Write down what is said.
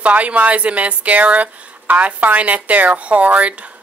Volumizing mascara, I find that they're hard.